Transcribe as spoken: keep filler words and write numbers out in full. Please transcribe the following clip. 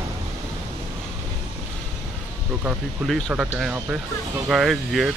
तो काफ़ी खुली सड़क है यहाँ पे। तो गाइस ये।